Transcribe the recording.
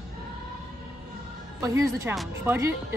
But here's the challenge. Budget is